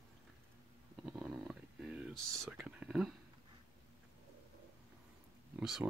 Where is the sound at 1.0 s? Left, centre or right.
Centre.